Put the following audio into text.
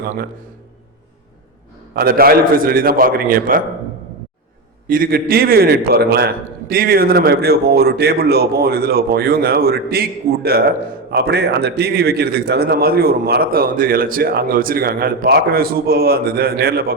அந்த toilet facility தான் பார்க்குறீங்க இப்போ. இதுக்கு டிவி யூனிட் பாருங்களேன். டிவி வந்து நம்ம எப்படி வைப்போம்? ஒரு டேபிளில் வைப்போம், ஒரு இதில் வைப்போம். இவங்க ஒரு டீ உட்டை அப்படியே அந்த டிவி வைக்கிறதுக்கு தகுந்த மாதிரி ஒரு மரத்தை வந்து இழைச்சி அங்கே வச்சிருக்காங்க. அது பார்க்கவே சூப்பராக இருந்தது. அது நேரில்.